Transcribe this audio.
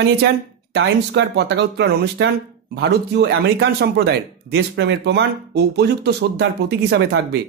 জানিয়েছেন, Times square পতাকা উত্তোলন অনুষ্ঠান ভারতীয় আমেরিকান সম্প্রদায়ের দেশপ্রেমের প্রমাণ ও উপযুক্ত শ্রদ্ধার প্রতীক হিসাবে থাকবে।